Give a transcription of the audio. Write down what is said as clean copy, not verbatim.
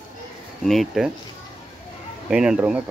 நீட்டு. வேணுன்றவங்க.